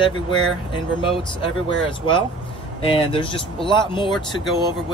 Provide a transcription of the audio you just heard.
Everywhere and remotes everywhere as well. And there's just a lot more to go over.